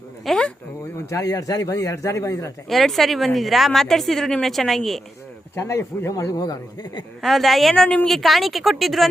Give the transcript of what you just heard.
ಒಂದು ಸಾರಿ, ಎರಡು ಸಾರಿ ಬಂದು, ಎರಡು ಸಾರಿ ಬಂದಿದ್ರು ಅಷ್ಟೇ. ಎರಡು ಸಾರಿ ಬಂದಿದ್ರಾ? ಮಾತಾಡ್ಸಿದ್ರು ನಿಮ್ಮನ್ನ ಚೆನ್ನಾಗಿ? ಚೆನ್ನಾಗಿ ಪೂಜೆ ಮಾಡಿದ್ರು, ಹೋಗಾರೆ. ಹೌದಾ? ಏನೋ ನಿಮಗೆ ಕಾಣಿಕೆ ಕೊಟ್ಟಿದ್ರು.